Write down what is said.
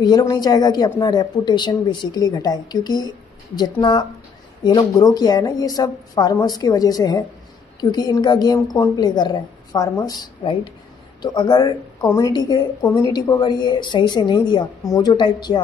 ये लोग नहीं चाहेगा कि अपना रेपुटेशन बेसिकली घटाए, क्योंकि जितना ये लोग ग्रो किया है ना, ये सब फार्मर्स की वजह से है, क्योंकि इनका गेम कौन प्ले कर रहा है, फार्मर्स, राइट। तो अगर कम्युनिटी को अगर ये सही से नहीं दिया, मोजो टाइप किया।